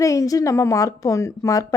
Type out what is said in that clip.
Inch நம்ம mark.